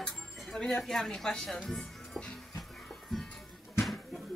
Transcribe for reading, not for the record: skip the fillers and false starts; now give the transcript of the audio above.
Let me know if you have any questions.